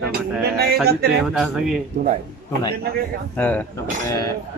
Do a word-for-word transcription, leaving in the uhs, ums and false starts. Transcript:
එතකොට සජිත් ප්‍රේමදාසගේ තුනයි. තුනයි. ඔව්. එතකොට.